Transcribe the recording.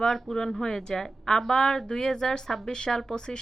আবার পূরণ হয়ে যায়। আবার 2026 সাল 25।